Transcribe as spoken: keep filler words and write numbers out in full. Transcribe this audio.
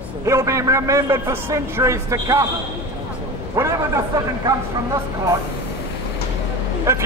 He'll be remembered for centuries to come. Whatever decision comes from this court, if